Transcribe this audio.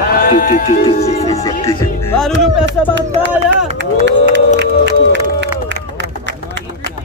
Barulho pra essa batalha!